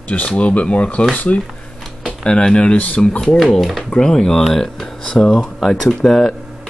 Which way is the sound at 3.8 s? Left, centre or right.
Centre.